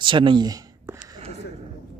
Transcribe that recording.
अच्छा नहीं है।